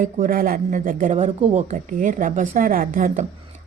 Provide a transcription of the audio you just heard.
కూరాల అన్న దగ్గర వరకు ఒకటే రభస రాద్ధాంతం.